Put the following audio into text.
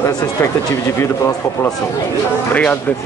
Essa expectativa de vida para a nossa população. Obrigado, prefeito.